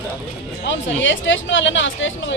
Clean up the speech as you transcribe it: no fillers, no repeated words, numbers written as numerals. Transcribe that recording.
అవును సార్, ఏ స్టేషన్ వాళ్ళన్నా ఆ స్టేషన్.